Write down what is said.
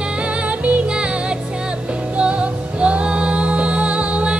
がちゃんと終わ。